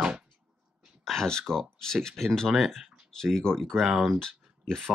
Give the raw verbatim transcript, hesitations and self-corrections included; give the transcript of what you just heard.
Has got six pins on it. So you got your ground, your